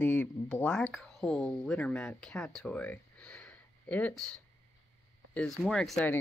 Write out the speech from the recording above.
The Black Hole Litter Mat Cat Toy. It is more exciting.